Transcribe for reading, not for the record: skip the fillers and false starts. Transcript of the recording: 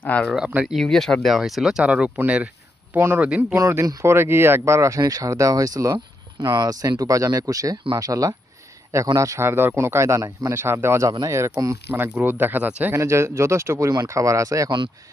আর আপনার ইউরিয়া সার দেওয়া হয়েছিল চারা রোপণের 15 দিন পরে গিয়ে একবার রাসায়নিক সার দেওয়া হয়েছিল সেন্টু পাজাম 21-এ। মাশাআল্লাহ, এখন আর সার দেওয়ার কোনো কায়দা নাই, মানে সার দেওয়া যাবে না, এরকম মানে গ্রোথ দেখা যাচ্ছে। এখানে যে যথেষ্ট পরিমাণ খাবার আছে। এখন।